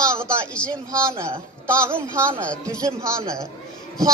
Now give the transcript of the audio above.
Dağda izim hanı, dağım hanı, düzüm hanı?